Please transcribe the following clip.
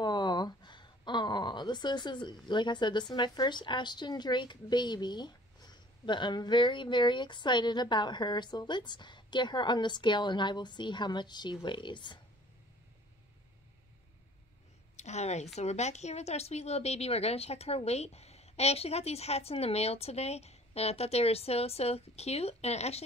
Oh, this is, like I said, this is my first Ashton Drake baby, but I'm very, very excited about her. So let's get her on the scale and I will see how much she weighs. All right, so we're back here with our sweet little baby. We're going to check her weight. I actually got these hats in the mail today, and I thought they were so, so cute. And I actually